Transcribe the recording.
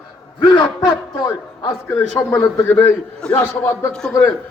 দৃঢ় প্রত্যয় আজকের এই সম্মেলন থেকে নেই। এই আশাবাদ ব্যক্ত করে।